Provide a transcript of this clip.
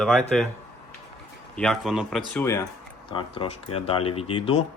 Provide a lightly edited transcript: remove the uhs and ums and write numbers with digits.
Давайте, як воно працює. Так, трошки я далі відійду.